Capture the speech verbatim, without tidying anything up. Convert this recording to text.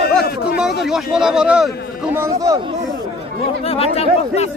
Tiqilmangizlar, yosh bola bor, tiqilmangizlar.